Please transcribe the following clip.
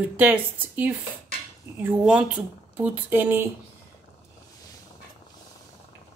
You test if you want to put any.